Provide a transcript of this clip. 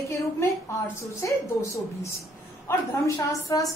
के रूप में 800 से 200 BC। और धर्मशास्त्र।